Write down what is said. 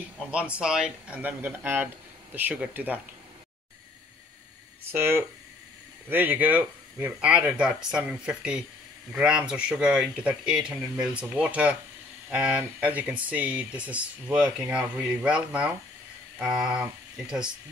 On one side, and then we're going to add the sugar to that. So there you go. We have added that 750 grams of sugar into that 800 mils of water, and as you can see, this is working out really well now. It has